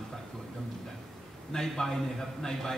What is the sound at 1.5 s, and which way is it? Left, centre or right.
A man's voice, centre.